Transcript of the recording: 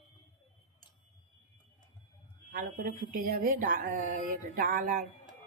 ভালো করে ফুটে যাবে ডাল আর।